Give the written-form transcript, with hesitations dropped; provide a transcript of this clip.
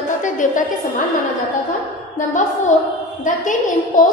थे, देवता के समान माना जाता था। Number 4, the king impose